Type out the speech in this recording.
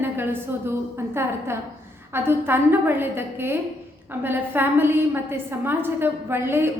ಗಳಿಸೋದು ಅಂತ ಅರ್ಥ. ಅದು ತನ್ನ ಒಳ್ಳೆಯದಕ್ಕೆ, ಆಮೇಲೆ ಫ್ಯಾಮಿಲಿ ಮತ್ತು ಸಮಾಜದ ಒಳ್ಳೆ.